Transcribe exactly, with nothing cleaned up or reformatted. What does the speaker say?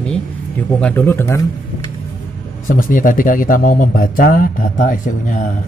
Ini dihubungkan dulu dengan semestinya tadi kalau kita mau membaca data E C U-nya.